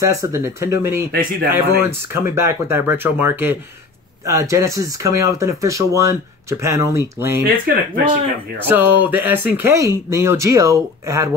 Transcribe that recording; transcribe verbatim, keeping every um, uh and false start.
Of the Nintendo Mini. They see that money. Everyone's coming back with that retro market. Uh, Genesis is coming out with an official one. Japan only. Lame. It's gonna eventually come here. So the S N K Neo Geo had one.